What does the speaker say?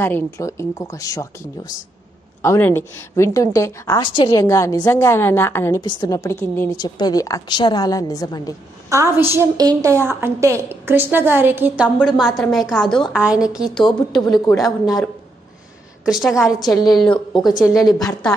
ఇంట్లో ఇంకొక shocking news. అవునండి, వింటుంటే ఆశ్చర్యంగా నిజంగానైనా అని అనిపిస్తున్నప్పటికీ నేను చెప్పేది అక్షరాల నిజమండి. ఆ విషయం ఏంటయా అంటే, కృష్ణ గారికి తమ్ముడు మాత్రమే కాదు, ఆయనకి తోబుట్టువులు కూడా ఉన్నారు. కృష్ణ గారి చెల్లెళ్ళు, ఒక చెల్లెలి భర్త.